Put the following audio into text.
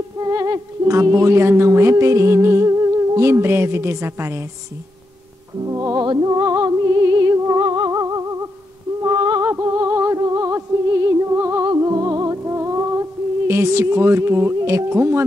A bolha não é perene e em breve desaparece. Este corpo é como a